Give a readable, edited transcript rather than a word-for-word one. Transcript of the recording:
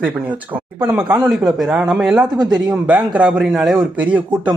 பண்ணி வச்சுக்கோங்க. இப்போ நம்ம காணொலிக்குள்ள போயிடலாம். நம்ம எல்லாத்துக்கும் தெரியும், பேங்க் ராபரினாலே ஒரு பெரிய கூட்டம்.